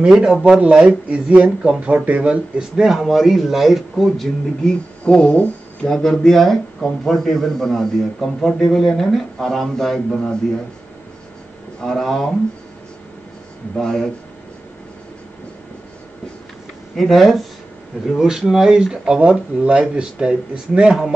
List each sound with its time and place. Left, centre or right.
0.0 s speech: centre
5.0 s speech: centre
5.9 s speech: centre
11.8 s speech: centre
13.7 s speech: centre
16.9 s speech: centre
18.5 s speech: centre